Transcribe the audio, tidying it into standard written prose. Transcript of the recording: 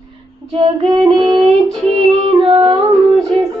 जग ने छीना मुझसे।